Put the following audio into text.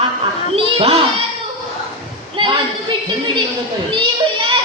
ನೀವು ಬಾ. ಯಾರು? ನನ್ನನ್ನು ಬಿಟ್ಟು ಬಿಡಿ. ನೀವು ಯಾರು?